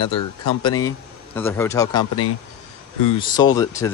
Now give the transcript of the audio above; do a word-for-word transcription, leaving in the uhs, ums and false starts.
Another company, another hotel company, who sold it to